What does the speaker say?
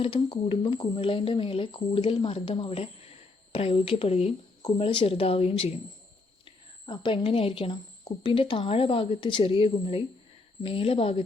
മർദ്ദം കൂടുമ്പം കുമിളേന്റെ മേലെ കൂടുതൽ മർദ്ദം അവിടെ പ്രയോഗിക്കപ്പെടുകയും കുമിള ചെറുതാവുകയും ചെയ്യുന്നു. അപ്പോൾ എങ്ങനെയായിരിക്കണം? കുപ്പീന്റെ താഴെ ഭാഗത്ത് ചെറിയ കുമിളയും മേലെ ഭാഗത്ത്.